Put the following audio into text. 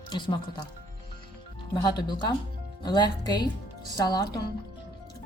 І смакота. Багато білка, легкий, з салатом.